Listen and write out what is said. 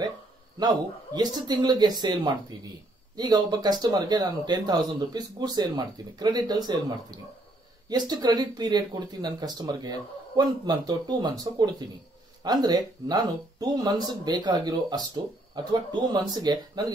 ನಾವು ಎಷ್ಟು ತಿಂಗಳಿಗೆ ಸೇಲ್ ಮಾಡ್ತೀವಿ? ಈಗ ಒಬ್ಬ ಕಸ್ಟಮರ್ಗೆ ನಾನು ₹10,000 ಗೂಡ್ಸ್ ಸೇಲ್ ಮಾಡ್ತೀನಿ, ಕ್ರೆಡಿಟ್ ಅಲ್ಲಿ ಸೇಲ್ ಮಾಡ್ತೀನಿ. ಎಷ್ಟು ಕ್ರೆಡಿಟ್ ಪೀರಿಯಡ್ ಕೊಡ್ತೀನಿ ನನ್ನ ಕಸ್ಟಮರ್ಗೆ? 1 ಮಂತ್ 2 ಮಂತ್ಸ್ ಕೊಡ್ತೀನಿ. ಅಂದ್ರೆ ನಾನು 2 ಮಂತ್ಸ್ ಬೇಕಾಗಿರೋ ಅಷ್ಟು ಅಥವಾ 2 ಮಂತ್ಸ್ಗೆ ನನಗೆ.